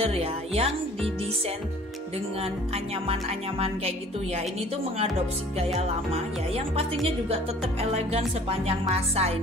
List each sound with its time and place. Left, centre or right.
0.0 s music: right
2.4 s music: right
5.6 s music: right
8.5 s music: right